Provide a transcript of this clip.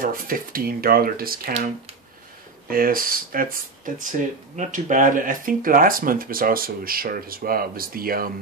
Or $15 discount. That's it. Not too bad. I think last month was also short as well. It was the